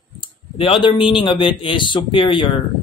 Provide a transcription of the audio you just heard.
The other meaning of it is superior.